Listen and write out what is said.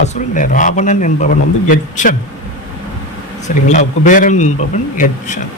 அசுரன் கிடையாது. ராவணன் என்பவன் வந்து யட்சன், சரிங்களா? குபேரன் என்பவன் யட்சன்.